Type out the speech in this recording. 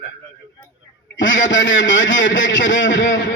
ಈಗ ತಾನೇ ಮಾಜಿ ಅಧ್ಯಕ್ಷರು.